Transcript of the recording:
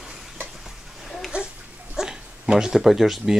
Может, ты пойдешь с Би?